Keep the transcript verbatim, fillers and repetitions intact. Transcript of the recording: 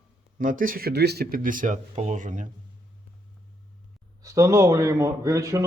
На тисячу двісті п'ятдесят положення. Встановлюємо величину.